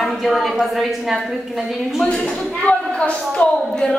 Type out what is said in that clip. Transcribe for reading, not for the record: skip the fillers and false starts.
Делали поздравительные открытки на День учителя. Мы же тут только что убирали.